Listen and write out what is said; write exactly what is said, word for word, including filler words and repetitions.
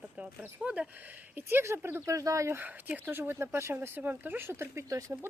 Таке от происходит. І тих же предупреждаю, ті, хто живуть на першому, на сьомому етажу, що терпіть точно буду.